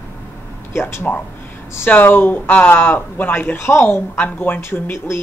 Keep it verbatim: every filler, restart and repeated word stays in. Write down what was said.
Yeah, tomorrow. So uh, when I get home, I'm going to immediately